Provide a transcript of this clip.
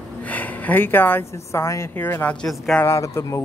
Hey guys, it's Zion here, and I just got out of the movie.